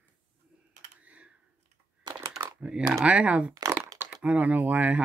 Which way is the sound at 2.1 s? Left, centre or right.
Right.